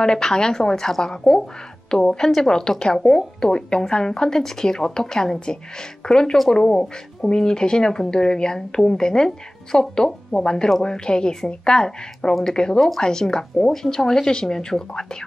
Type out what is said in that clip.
방향성을 잡아가고 또 편집을 어떻게 하고 또 영상 컨텐츠 기획을 어떻게 하는지 그런 쪽으로 고민이 되시는 분들을 위한 도움되는 수업도 뭐 만들어 볼 계획이 있으니까 여러분들께서도 관심 갖고 신청을 해주시면 좋을 것 같아요.